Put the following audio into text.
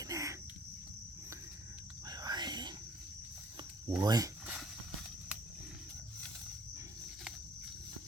นะ ไวๆ โอ้ย